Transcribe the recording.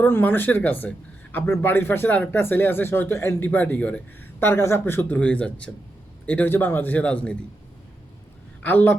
মানুষের কাছে, আপনার বাড়ির পাশের আরেকটা ছেলে আছে, সে হয়তো অ্যান্টি পার্টি করে, তার কাছে আপনি শত্রু হয়ে যাচ্ছেন। এটা হচ্ছে বাংলাদেশের রাজনীতি। আল্লাহ।